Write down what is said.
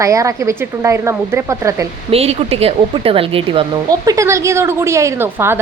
തയ്യാറാക്കി വെച്ചിട്ടുണ്ടായിരുന്ന മുദ്രപത്രത്തിൽ മേരിക്കുട്ടിക്ക് ഒപ്പിട്ട് നൽകേണ്ടി വന്നു. ഒപ്പിട്ട് നൽകിയതോടുകൂടിയായിരുന്നു ഫാദർ